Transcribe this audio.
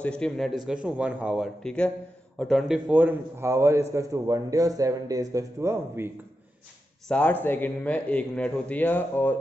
60 minute is to 1 hour, ठीक है। और 24 hour is to 1 day और 7 day is to a week। 60 second में 1 मिनट होती है और।